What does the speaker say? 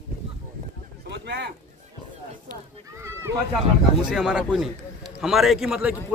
समझ में आया? तुमसे हमारा कोई नहीं, हमारा एक ही मतलब कि।